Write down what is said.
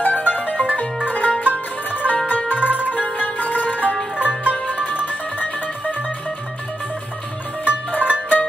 (no speech)